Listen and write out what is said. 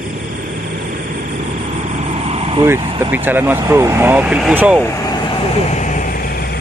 Wih, tepi jalan Mas Bro, mobil puso.